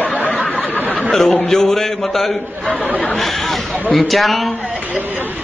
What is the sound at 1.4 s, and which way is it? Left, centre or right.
A man's voice, centre.